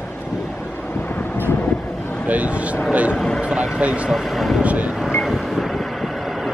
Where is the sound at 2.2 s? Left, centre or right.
Right.